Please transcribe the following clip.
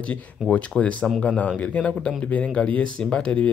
Ng'okikozesa, muganda wange, ligenda kuddamu libeere nga lyesimba ate.